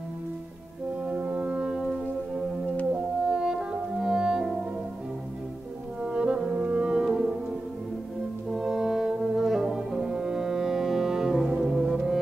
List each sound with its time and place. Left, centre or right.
1.1 s brass instrument: right
2.9 s music: centre
6.0 s brass instrument: centre
7.1 s music: centre
8.5 s brass instrument: centre